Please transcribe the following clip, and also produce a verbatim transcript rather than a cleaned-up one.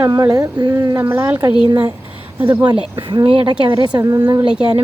നമ്മൾ നമ്മളാൽ കഴിയുന്ന അതുപോലെ ഇടയ്ക്ക് അവരെ ചെന്നൊന്ന് വിളിക്കാനും.